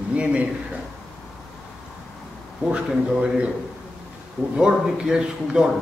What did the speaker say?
Не меньше. Пушкин говорил, художник есть художник.